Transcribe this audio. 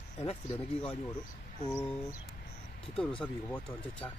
En accident nekikonyoru ko kitononso biik koboton chechang.